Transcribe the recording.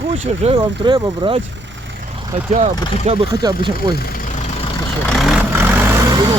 Случае вже вам треба брати хоча б, ой, це що?